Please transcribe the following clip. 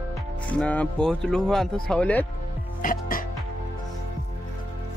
ना पोहोचलो हो आता सावल्यात.